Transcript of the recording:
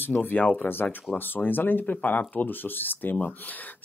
Sinovial para as articulações, além de preparar todo o seu sistema.